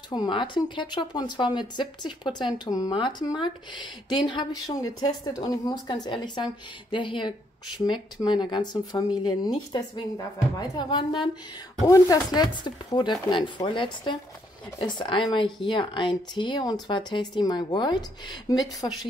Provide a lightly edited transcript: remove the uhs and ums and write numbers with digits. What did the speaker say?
Tomatenketchup und zwar mit 70% Tomatenmark. Den habe ich schon getestet und ich muss ganz ehrlich sagen, der hier schmeckt meiner ganzen Familie nicht, deswegen darf er weiter wandern. Und das letzte Produkt, nein, vorletzte, ist einmal hier ein Tee und zwar Tasty My World mit verschiedenen